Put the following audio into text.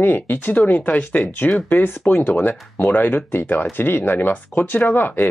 に1ドルに対して10ベースポイントがね、もらえるっていった形になります。こちらが、